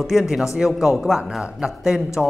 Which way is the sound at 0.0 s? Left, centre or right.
Centre.